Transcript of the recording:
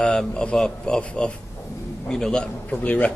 Of you know, that probably.